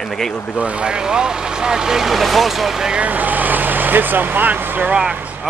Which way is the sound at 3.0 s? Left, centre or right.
Right.